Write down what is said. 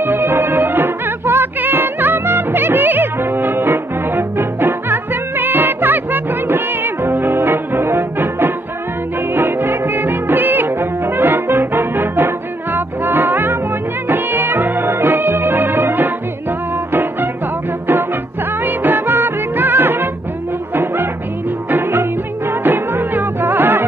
ፎቅና መርሴዲስ ስሜት አይሰጡኝም። እኔ ፍቅር እንጂ ሀብት አያሞኘኝም። ሰው ይዘባርቃል፣ እኔ ምኞቴ ማን ያውቃል?